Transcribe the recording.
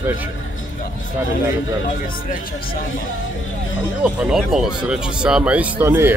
Sreće. Stari narod veli. Ali sreća sama. A jo, pa normalno, sreća sama isto nije.